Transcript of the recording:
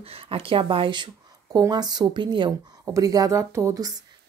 Aqui abaixo com a sua opinião. Obrigado a todos.